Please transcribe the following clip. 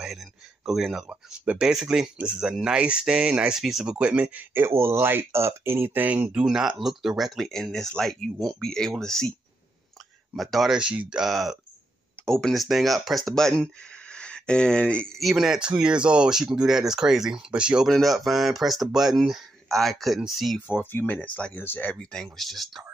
Ahead and go get another one. But basically, this is a nice thing, nice piece of equipment. It will light up anything. Do not look directly in this light. You won't be able to see. My daughter, she opened this thing up, pressed the button, and even at 2 years old, she can do that. It's crazy. But she opened it up fine, pressed the button. I couldn't see for a few minutes. Like, everything was just dark.